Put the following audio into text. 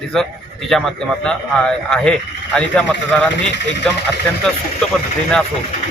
तिच्या माध्यमातून आहे आणि त्या मतदारांनी एकदम अत्यंत सुप्त पद्धतीने असो.